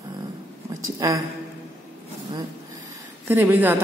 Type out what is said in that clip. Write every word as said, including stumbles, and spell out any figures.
Matrix A. Đấy. Thế thì bây giờ.